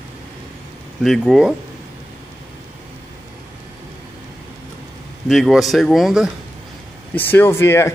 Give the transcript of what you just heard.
Ligou. Ligou a segunda. E se eu vier